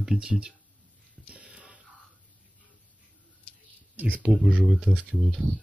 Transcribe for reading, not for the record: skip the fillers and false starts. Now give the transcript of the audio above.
Кипятить. Из попы же вытаскивают.